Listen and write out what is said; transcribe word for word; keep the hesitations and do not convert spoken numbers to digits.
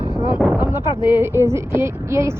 No, no naprawdę, jest, jest, jest.